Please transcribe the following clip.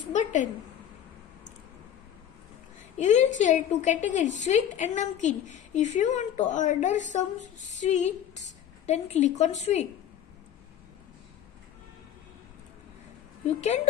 Button. You will see two categories, sweet and namkeen. If you want to order some sweets, then click on sweet. You can